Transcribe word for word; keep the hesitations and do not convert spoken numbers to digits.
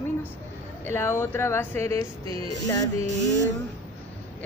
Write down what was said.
La otra va a ser este, la de...